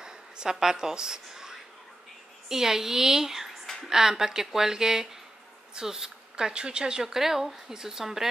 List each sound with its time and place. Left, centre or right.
0.0 s a sound: centre
2.5 s speech: centre
7.0 s speech: centre